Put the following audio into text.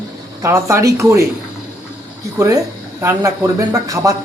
তাড়াতাড়ি করে কি করে রান্না করবেন বা খাবার।